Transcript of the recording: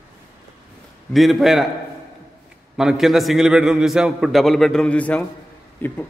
దీనిపైన మనం కింద సింగిల్ బెడ్రూమ్ చూసాం, ఇప్పుడు డబుల్ బెడ్రూమ్ చూసాము. ఇప్పుడు.